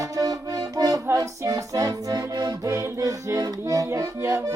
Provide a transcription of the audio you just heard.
Що ви Бога всім серцем любили, жили, як я.